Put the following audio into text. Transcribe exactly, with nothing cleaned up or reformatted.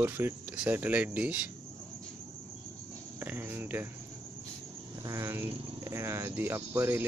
Feet satellite dish, and, and uh, the upper.